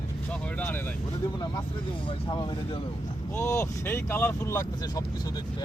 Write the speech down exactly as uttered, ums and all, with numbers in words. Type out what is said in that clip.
এটা আনে নাই। ওটা দিব না, মাছরে দিব ভাই, সাবা মেরে দিয়ে দেবো। ও সেই কালারফুল লাগতেছে সবকিছু দেখতে।